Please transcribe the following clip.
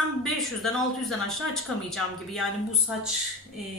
500'den 600'den aşağı çıkamayacağım gibi. Yani bu saç